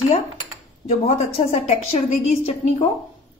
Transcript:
दिया, जो बहुत अच्छा सा टेक्सचर देगी इस चटनी को।